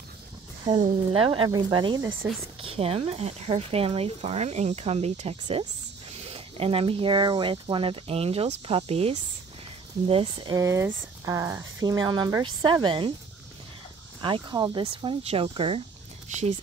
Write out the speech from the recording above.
Hello everybody, this is Kim at Her Family Farm in Cumby, Texas, and I'm here with one of Angel's puppies. This is female number 7. I call this one Joker. She's